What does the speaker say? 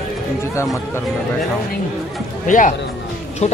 तुम चिंता मत कर, मैं बैठा हूँ। भैया।